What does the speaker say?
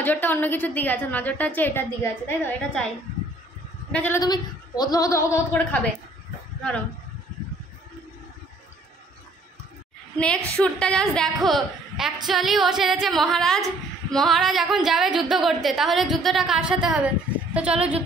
নজরটা অন্য কিছুর দিকে আছে, নজরটা হচ্ছে এটার দিকে আছে, তাই তো? এটা চাই, এটা চলো তুমি ওদল ওদ ওদ ওদ করে খাবে। ধরো নেক্সট শ্যুটটা জাস্ট দেখো। অ্যাকচুয়ালি ও সেজেছে মহারাজ। মহারাজ এখন যাবে যুদ্ধ করতে, তাহলে যুদ্ধটা কার সাথে হবে? তো চলো যুদ্ধ।